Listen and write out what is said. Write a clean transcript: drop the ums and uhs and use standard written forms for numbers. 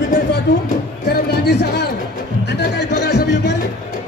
Ndeye Fatou keroog maa ngi saxaar ànd ak ay bagages am yu bari.